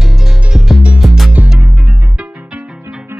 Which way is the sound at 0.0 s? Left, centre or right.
Centre.